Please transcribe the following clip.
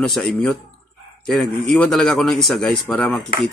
Siya i-mute. Kaya nag-iwan talaga ako ng isa guys para makikita.